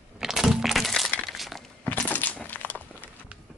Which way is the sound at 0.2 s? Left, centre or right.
Centre.